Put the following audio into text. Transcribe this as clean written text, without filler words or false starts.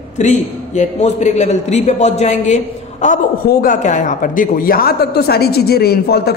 3, ये atmospheric level 3 पे पहुंच जाएंगे। अब होगा क्या यहाँ पर, देखो यहां तक तो सारी चीजें रेनफॉल तक।